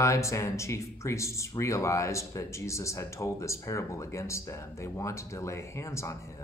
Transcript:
Scribes and chief priests realized that Jesus had told this parable against them, they wanted to lay hands on him,